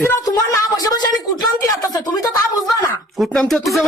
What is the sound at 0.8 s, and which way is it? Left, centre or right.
Speech, left.